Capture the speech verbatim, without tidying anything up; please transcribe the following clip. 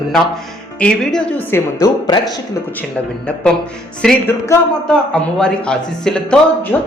ఉన్నాం. ఈ వీడియో చూసే ముందు ప్రేక్షకులకు చిన్న విన్నపం. శ్రీ దుర్గామాత అమ్మవారి ఆశీస్సులతో.